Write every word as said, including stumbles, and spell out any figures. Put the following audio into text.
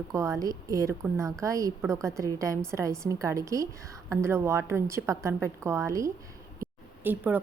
ఏరుకోవాలి. ఏరుకున్నాక ఇప్పుడు ఒక three times రైస్ని కడిగి అందులో వాటర్ ఉంచి పక్కన పెట్టుకోవాలి. ఇప్పుడు.